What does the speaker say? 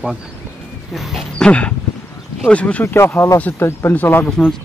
أسۍ وٕچھو کیٛاہ حالات چھِ تَتہِ پنٛنِس علاقَس منٛز۔